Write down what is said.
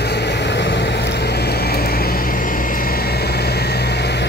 (no speech)